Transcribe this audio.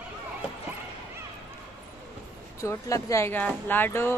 चोट लग जाएगा। लाडो।